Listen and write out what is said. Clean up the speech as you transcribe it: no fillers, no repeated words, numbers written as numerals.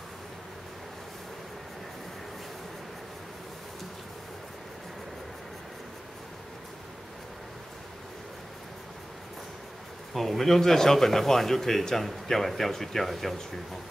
哦，我们用这个小本的话，你就可以这样调来调去，调来调去，哈。